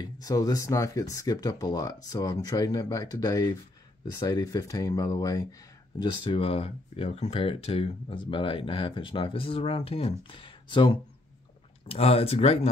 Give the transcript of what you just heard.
So this knife gets skipped up a lot. So I'm trading it back to Dave, this AD15, by the way, just to you know, compare it to. That's about an 8.5 inch knife. This is around 10. So it's a great knife.